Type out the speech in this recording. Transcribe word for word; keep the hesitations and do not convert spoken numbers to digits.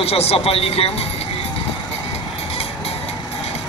Czas z zapalnikiem.